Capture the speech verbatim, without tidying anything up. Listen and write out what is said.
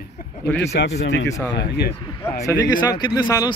और ये सदीकी साहब हैं। सदीकी साहब कितने सालों?